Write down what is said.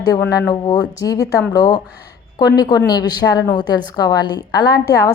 ఉన్న నువ్వు జీవితంలో కొన్ని కొన్ని విషయాలు నువ్వు తెలుసుకోవాలి. అలాంటి.